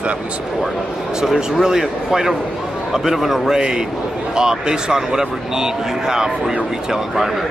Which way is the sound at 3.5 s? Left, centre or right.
Centre.